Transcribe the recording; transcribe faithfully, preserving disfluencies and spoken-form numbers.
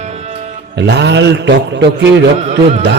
লাল টকটকে রক্তের দাগ।